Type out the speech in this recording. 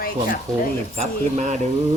ข่วมโขงนี่กลับคืนมาเด้